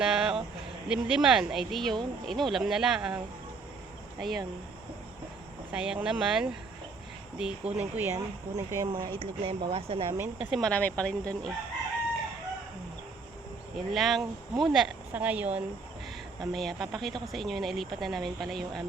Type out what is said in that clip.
Na limliman, ay di yun, inulam na lang. Ayun. Sayang naman. Di kunin ko yan. Kunin ko yung mga itlog na yung bawasan namin. Kasi marami pa rin dun eh. Yun lang muna sa ngayon. Mamaya, papakita ko sa inyo na ilipat na namin pala yung aming